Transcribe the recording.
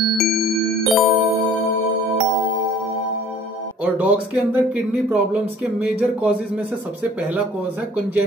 और डॉग्स के अंदर किडनी प्रॉब्लम्स के मेजर कॉजेज में से सबसे पहला कॉज है।